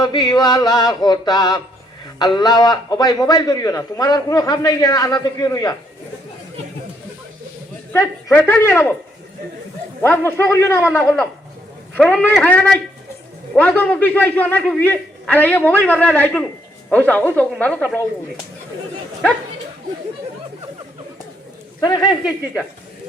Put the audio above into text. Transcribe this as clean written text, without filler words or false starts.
নবীওয়ালা কথা। আল্লাহ, ও ভাই, মোবাইল ধরিও না, তোমার আর কোনো কাম নাই, আনা তো কিয় নইয়া। শয়তানি এলাম। ওয়াজ নষ্ট করিও না আমার, না করলাম। শরম নাই, হায়া নাই। ওয়াজর মধ্যে আইছো আনা টুপিয়ে, আর আইয়া মোবাইল মাররা লাইট। ও চাও, ও চাও, মারো তারপর ও। তোরে খাই কে?